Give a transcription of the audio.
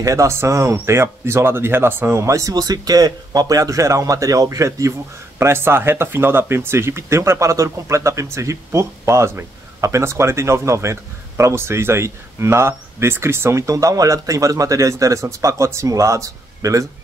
Redação, tem a isolada de redação, mas se você quer um apanhado geral, um material objetivo para essa reta final da PM de Sergipe, tem um preparatório completo da PM de Sergipe por, pasmem, apenas R$ 49,90 para vocês aí na descrição. Então dá uma olhada, tem vários materiais interessantes, pacotes simulados, beleza?